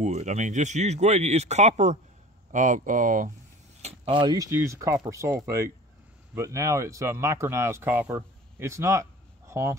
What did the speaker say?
Wood. I mean, just use, go ahead, it's copper. I used to use copper sulfate, but now it's micronized copper. It's not harmful.